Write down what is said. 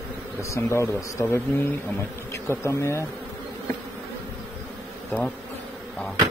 Kde jsem dal dva stavební a matička tam je. Tak a.